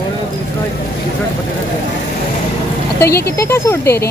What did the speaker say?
तो ये कितने का सूट दे रहे हैं?